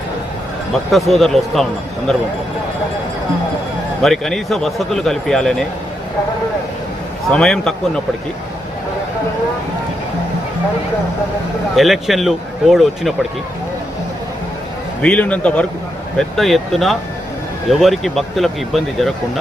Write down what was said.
భక్త సోదరులు వస్తూ ఉన్న సందర్భంలో మరి కనీస వసతులు కల్పించాలనే సమయం తక్కువ ఉన్నప్పటికీ, ఎలక్షన్లు కోడ్ వచ్చినప్పటికీ వీలున్నంత వరకు పెద్ద ఎత్తున ఎవరికి భక్తులకు ఇబ్బంది జరగకుండా.